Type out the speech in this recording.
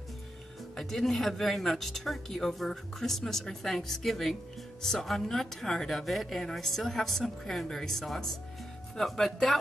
I didn't have very much turkey over Christmas or Thanksgiving, so I'm not tired of it, and I still have some cranberry sauce. But that